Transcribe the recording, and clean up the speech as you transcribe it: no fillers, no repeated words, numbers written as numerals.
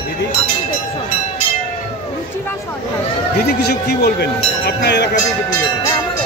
দিদি, রুচিরা সরকার। দিদি, কিছু কি বলবেন আপনার এলাকাতেই তো পুজোটা? হ্যাঁ, আমার।